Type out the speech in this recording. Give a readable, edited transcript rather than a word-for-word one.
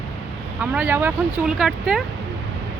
আমরা যাবো এখন চুল কাটতে।